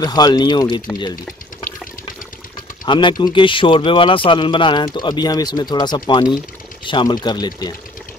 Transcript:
हल नहीं होंगे इतनी जल्दी। हमने क्योंकि शोरबे वाला सालन बनाना है तो अभी हम इसमें थोड़ा सा पानी शामिल कर लेते हैं।